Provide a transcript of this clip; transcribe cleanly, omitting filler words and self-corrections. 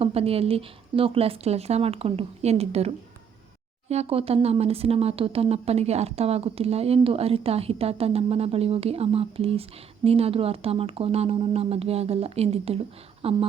ಕಂಪನಿಯಲ್ಲಿ low class ಕೆಲಸ ಮಾಡಿಕೊಂಡು ಎಂದಿದ್ದರು. ಯಾಕೋ ತನ್ನ ಮನಸ್ಸಿನ ಮಾತು ತನ್ನಪ್ಪನಿಗೆ ಅರ್ಥವಾಗುತ್ತಿಲ್ಲ ಎಂದು ಅರಿತ ಹಿತಾ ತನ್ನಮ್ಮನ ಬಳಿ ಹೋಗಿ, ಅಮ್ಮ ಪ್ಲೀಸ್ ನೀನಾದರೂ ಅರ್ಥ ಮಾಡ್ಕೋ, ನಾನು ಅವನನ್ನು ಮದುವೆ ಆಗಲ್ಲ ಎಂದಿದ್ದಳು. ಅಮ್ಮ.